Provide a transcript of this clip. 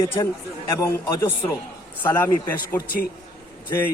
দিয়েছেন এবং অজস্র সালামি পেশ করছি। যে।